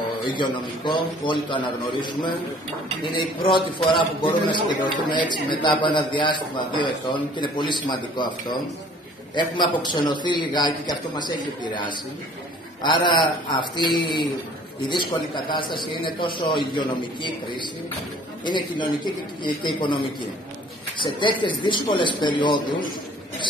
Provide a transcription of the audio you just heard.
Υγειονομικό, που όλοι το αναγνωρίζουμε. Είναι η πρώτη φορά που μπορούμε να συγκεντρωθούμε έτσι μετά από ένα διάστημα 2 ετών και είναι πολύ σημαντικό αυτό. Έχουμε αποξενωθεί λιγάκι και αυτό μας έχει επηρεάσει. Άρα αυτή η δύσκολη κατάσταση είναι τόσο υγειονομική κρίση, είναι κοινωνική και οικονομική. Σε τέτοιες δύσκολες περιόδους